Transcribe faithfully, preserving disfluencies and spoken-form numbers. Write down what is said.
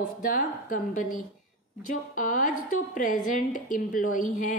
Of the company. जो आज तो प्रेजेंट एम्प्लॉय हैं।